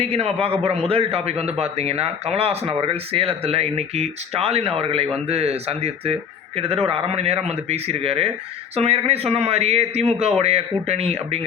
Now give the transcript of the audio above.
இன்றைக்கி நம்ம பார்க்க போகிற முதல் டாபிக் வந்து பார்த்தீங்கன்னா, கமலஹாசன் அவர்கள் சேலத்தில் இன்னைக்கு ஸ்டாலின் அவர்களை வந்து சந்தித்து கிட்டத்தட்ட ஒரு அரை மணி நேரம் வந்து பேசியிருக்காரு. ஸோ நம்ம ஏற்கனவே சொன்ன மாதிரியே திமுகவுடைய கூட்டணி அப்படிங்கிற.